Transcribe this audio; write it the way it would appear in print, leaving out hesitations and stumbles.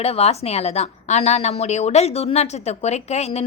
வாசனையால தான். ஆனால் நம்முடைய உடல் துர்நாற்றத்தை குறைக்க இந்த